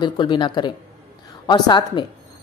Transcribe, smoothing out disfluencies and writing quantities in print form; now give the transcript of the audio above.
बिल्कुल भी ना करें। और साथ में।